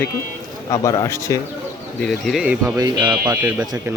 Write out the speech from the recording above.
থেকে আবার আসছে ধীরে ধীরে। এইভাবেই পাটের বেচা কেনা।